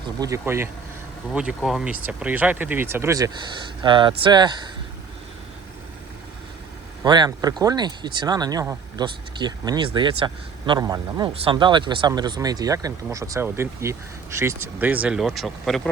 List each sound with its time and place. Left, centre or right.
0.2 s speech: centre
7.0 s speech: centre